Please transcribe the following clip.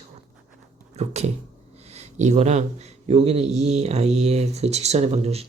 이렇게 이거랑 여기는 이 아이의 그 직선의 방정식.